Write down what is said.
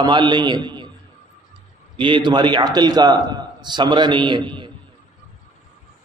कमाल नहीं है, ये तुम्हारी अक्ल का समरा नहीं है।